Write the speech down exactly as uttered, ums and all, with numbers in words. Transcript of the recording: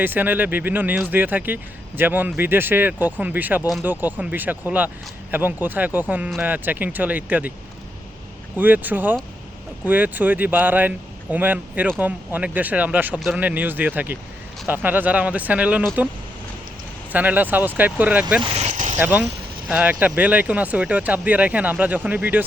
এই চ্যানেলে বিভিন্ন নিউজ দিয়ে থাকি, যেমন বিদেশে কখন ভিসা বন্ধ, কখন ভিসা খোলা এবং কোথায় কখন চেকিং চলে ইত্যাদি। কুয়েত সহ কুয়েত, সৌদি, বাহরাইন, ওমান এরকম অনেক দেশে আমরা সব ধরনের নিউজ দিয়ে থাকি। তো আপনারা যারা আমাদের চ্যানেলে নতুন, চ্যানেলটা সাবস্ক্রাইব করে রাখবেন এবং একটা বেল আইকন আছে, ওইটাও চাপ দিয়ে রাখেন। আমরা যখনই ভিডিও